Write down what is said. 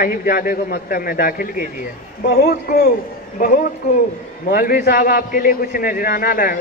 साहिबजादे को मकतब में दाखिल कीजिए। बहुत खूब, बहुत खूब। मौलवी साहब आपके लिए कुछ नजराना लाए।